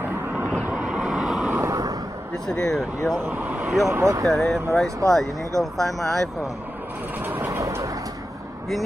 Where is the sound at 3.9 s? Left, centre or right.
Right.